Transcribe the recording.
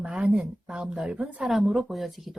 많은 마음 넓은 사람으로 보여지기도.